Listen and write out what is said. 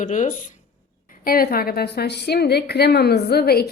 Evet arkadaşlar, şimdi kremamızı ve